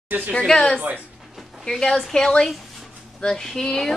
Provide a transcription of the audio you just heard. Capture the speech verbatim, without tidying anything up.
Here goes. Here goes Kelly. The shoe.